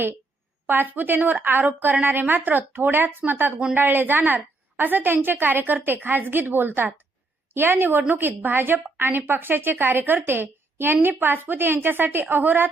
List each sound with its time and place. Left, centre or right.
0.7 s a woman's voice: right